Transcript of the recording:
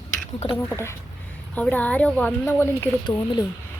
നോക്കട്ടെ നോക്കട്ടെ, അവിടെ ആരോ വന്ന പോലെ എനിക്കൊരു തോന്നലും.